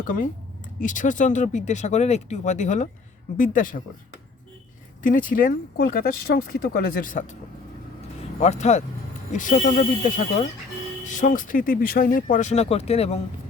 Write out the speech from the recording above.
এরকমই ঈশ্বরচন্দ্র বিদ্যাসাগরের একটি উপাধি হলো বিদ্যাসাগর। তিনি ছিলেন কলকাতার সংস্কৃত কলেজের ছাত্র। অর্থাৎ ঈশ্বরচন্দ্র বিদ্যাসাগর সংস্কৃতি বিষয় নিয়ে পড়াশোনা করতেন এবং